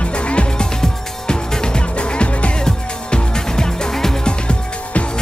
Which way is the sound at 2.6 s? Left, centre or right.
Left.